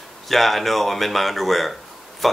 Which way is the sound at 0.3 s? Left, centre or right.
Centre.